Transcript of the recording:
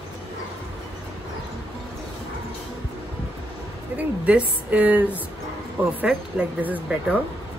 I think this is perfect, like this is better.